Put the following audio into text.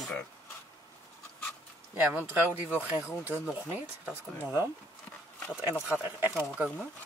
Goed uit. Ja, want Ro die wil geen groente, nog niet. Dat komt nog wel. En dat gaat echt, echt nog wel komen.